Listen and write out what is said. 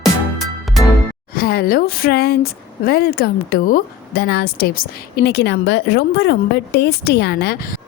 Hello friends, welcome to Dhana's tips. இன்றைக்கி நம்ம ரொம்ப ரொம்ப டேஸ்டியான